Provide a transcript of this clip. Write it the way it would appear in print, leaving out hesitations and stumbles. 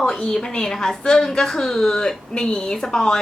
4EVE นั่นเองนะคะ ซึ่งก็คืออย่างนี้ spoil.